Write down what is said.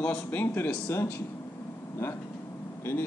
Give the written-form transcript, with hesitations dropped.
Negócio bem interessante, né? Ele